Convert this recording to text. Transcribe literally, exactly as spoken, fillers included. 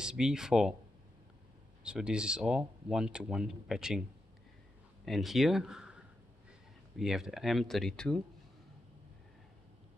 S B four. So this is all one to one patching. And here we have the M thirty-two.